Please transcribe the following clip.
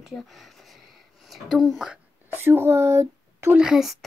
Donc, sur tout le reste.